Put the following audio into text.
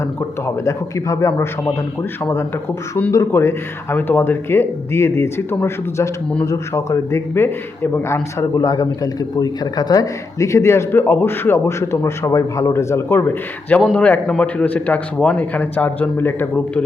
করতে হবে। দেখো কিভাবে আমরা সমাধান করি। সমাধানটা খুব সুন্দর করে আমি তোমাদেরকে দিয়ে দিয়েছি, তোমরা শুধু জাস্ট মনোযোগ সহকারে দেখবে এবং আনসারগুলো আগামীকালকে পরীক্ষার খাতায় লিখে দিয়ে আসবে। অবশ্যই অবশ্যই তোমরা সবাই ভালো রেজাল্ট করবে। যেমন ধরো 1 নম্বরটি রয়েছে টাস্ক 1, এখানে চারজন মিলে একটা গ্রুপ তৈরি।